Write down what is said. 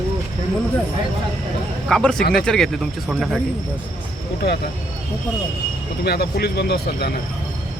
मुलगा आहे. का बरं सिग्नेचर घेतले तुमची सोडण्यासाठी? कुठं आता? कोपरगाव. मग तुम्ही आता पोलीस बंदोबस्तात जाणार?